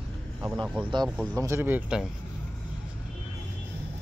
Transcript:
अब ना खोलता, अब खोलता हूँ सिर्फ एक टाइम।